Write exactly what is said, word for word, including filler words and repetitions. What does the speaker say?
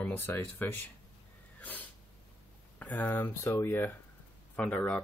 Normal sized fish. Um, so yeah, found that rock.